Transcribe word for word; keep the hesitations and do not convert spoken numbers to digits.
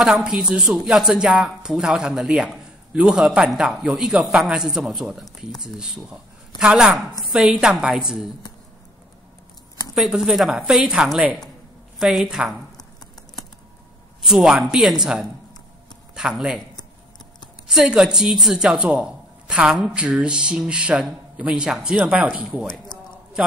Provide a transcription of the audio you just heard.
糖皮质素要增加葡萄糖的量，如何办到？有一个方案是这么做的，皮质素哈，它让非蛋白质、非不是非蛋白、非糖类、非糖转变成糖类，这个机制叫做糖质新生，有没有印象？其实我们班有提过，哎，叫。